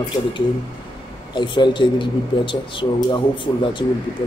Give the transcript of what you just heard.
After the game, I felt a little bit better, so we are hopeful that he will be back.